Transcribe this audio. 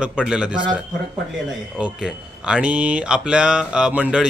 फरक पडलेला दिसतोय. बराच फरक पडलेला आहे. ओके. आणि आपल्या मंडळी.